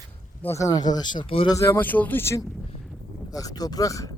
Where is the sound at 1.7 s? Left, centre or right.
Left.